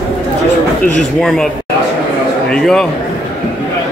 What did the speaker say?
This is just warm up. There you go.